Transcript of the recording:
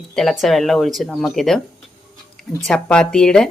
തിളച്ച വെള്ളം ഒഴിച്ച് നമുക്കിത് ചപ്പാത്തിയുടെ